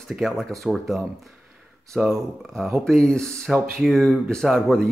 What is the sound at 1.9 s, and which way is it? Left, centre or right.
Speech, centre.